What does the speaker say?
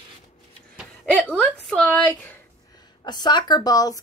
It looks like a soccer ball's